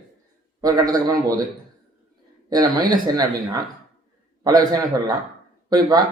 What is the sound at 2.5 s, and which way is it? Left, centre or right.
A man's voice, centre.